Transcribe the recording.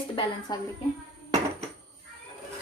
Balance ಆಗಲಿಕ್ಕೆ.